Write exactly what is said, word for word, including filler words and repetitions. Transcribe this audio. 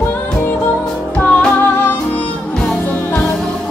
ไว้บนฟ้า แค่สบตาก็